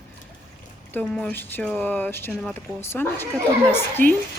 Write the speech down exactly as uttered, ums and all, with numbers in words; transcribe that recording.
Тому що ще нема такого сонечка, тут у нас тінь.